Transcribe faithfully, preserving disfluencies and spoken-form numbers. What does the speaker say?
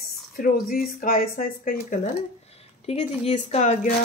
फिरोजी स्काई सा इसका ये कलर है, ठीक है जी। ये इसका आ गया।